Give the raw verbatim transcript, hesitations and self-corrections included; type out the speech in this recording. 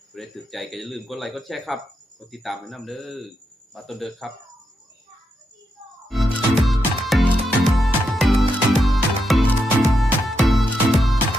ผู้ใดถูกใจก็อย่าลืมกดไลค์กดแชร์ครับกดติดตามให้นำเด้อมาต้นเด้อครับ